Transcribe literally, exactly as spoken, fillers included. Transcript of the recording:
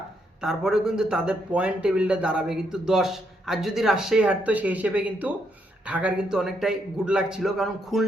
তারপরেও কিন্তু তাদের পয়েন্ট টেবিলটা দাঁড়াবে কিন্তু দশ। আর যদি রাজশাহী হারতো, সেই হিসেবে কিন্তু ঢাকার কিন্তু অনেকটাই গুড লাক ছিল, কারণ খুলনা।